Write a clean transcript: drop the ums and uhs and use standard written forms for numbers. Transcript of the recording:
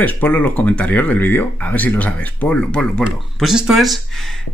Ponlo en los comentarios del vídeo, a ver si lo sabes. Ponlo, ponlo, ponlo. Pues esto es.